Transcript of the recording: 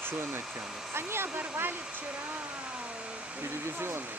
Что она тянет? Они оборвали вчера Телевизионный.